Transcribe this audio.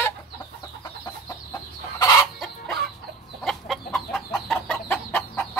(no speech)